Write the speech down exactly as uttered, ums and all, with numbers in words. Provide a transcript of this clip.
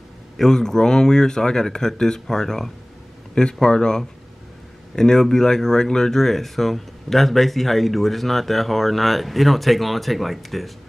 It was growing weird, so I gotta cut this part off. This part off. And it'll be like a regular dread. So that's basically how you do it. It's not that hard. Not it don't take long. It take like this.